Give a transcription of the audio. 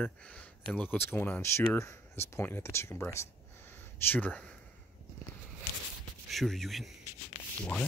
And look what's going on. Shooter is pointing at the chicken breast. Shooter. Shooter, you want it?